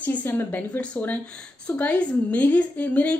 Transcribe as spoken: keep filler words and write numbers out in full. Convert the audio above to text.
चीज़ से हमें बेनिफिट्स हो रहे हैं। सो गाइज मेरी मेरा।